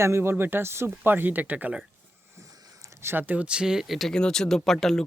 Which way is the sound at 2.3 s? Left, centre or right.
Right.